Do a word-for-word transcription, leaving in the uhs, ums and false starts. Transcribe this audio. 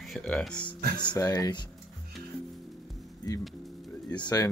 At this and say, you, you're saying.